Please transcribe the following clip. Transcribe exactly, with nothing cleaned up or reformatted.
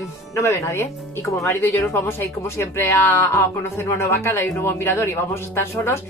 No me ve nadie. Y como marido y yo nos vamos a ir como siempre a, a conocer una nueva cala y un nuevo mirador y vamos a estar solos.